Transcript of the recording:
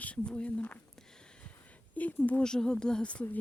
Нашим воїнам і Божого благословення.